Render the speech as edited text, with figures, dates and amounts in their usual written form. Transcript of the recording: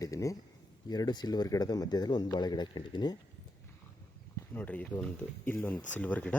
ಇದ್ದೀನಿ. ಎರಡು ಸಿಲ್ವರ್ ಗಿಡದ ಮಧ್ಯದಲ್ಲಿ ಒಂದು ಬಾಳೆ ಗಿಡ ಹಾಕೊಂಡಿದ್ದೀನಿ ನೋಡಿರಿ. ಇದೊಂದು, ಇಲ್ಲೊಂದು ಸಿಲ್ವರ್ ಗಿಡ.